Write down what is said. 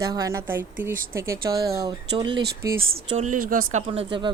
হয় না, তাই 30 থেকে 40 পিস 40 গজ কাপড় নিতে হবে।